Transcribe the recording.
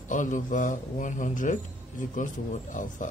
all over 100 is equals to what? Alpha.